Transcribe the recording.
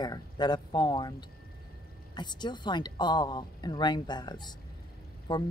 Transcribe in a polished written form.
That have formed. I still find awe in rainbows. For